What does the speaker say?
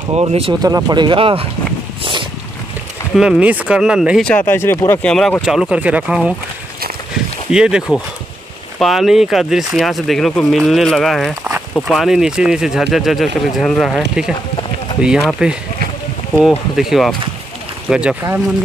और नीचे उतरना पड़ेगा। मैं मिस करना नहीं चाहता, इसलिए पूरा कैमरा को चालू करके रखा हूँ। ये देखो पानी का दृश्य यहाँ से देखने को मिलने लगा है। तो पानी नीचे नीचे झरझर झरझर करके झर रहा है, ठीक है। तो यहाँ पे ओ देखिए आप, गजब।